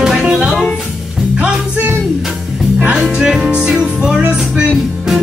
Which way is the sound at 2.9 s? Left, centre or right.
Centre.